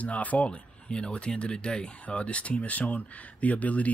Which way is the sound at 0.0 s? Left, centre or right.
Left.